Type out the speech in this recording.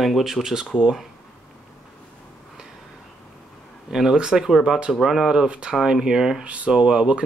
Language, which is cool. And it looks like we're about to run out of time here, so we'll